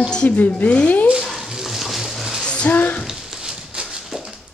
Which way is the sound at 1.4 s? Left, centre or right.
Centre.